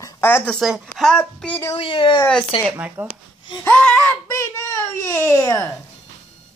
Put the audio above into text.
I have to say Happy New Year! Say it, Michael. Happy New Year!